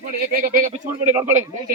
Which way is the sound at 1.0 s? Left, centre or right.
Centre.